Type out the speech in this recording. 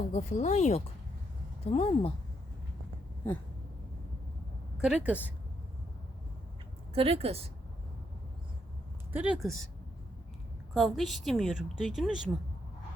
Kavga falan yok. Tamam mı? Heh. Kara kız. Kara kız. Kara kız. Kavga istemiyorum. Duydunuz mu?